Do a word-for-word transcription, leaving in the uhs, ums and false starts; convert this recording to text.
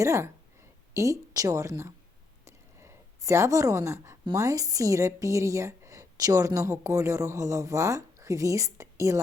І чорна. Ця ворона має сіре пір'я, чорного кольору голова, хвіст і.